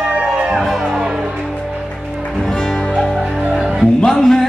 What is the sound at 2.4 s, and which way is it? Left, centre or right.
Music, centre.